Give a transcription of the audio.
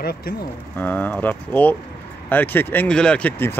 Arap değil mi o? Ha, Arap. O erkek, en güzel erkek diyeyim.